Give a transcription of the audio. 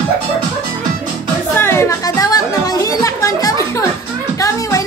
Sir, makadawat na manghilak man kami. Kami way.